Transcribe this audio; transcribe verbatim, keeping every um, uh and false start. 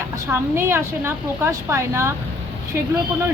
সামনেই আসে না, প্রকাশ পায় না, সেগুলোর কোনো।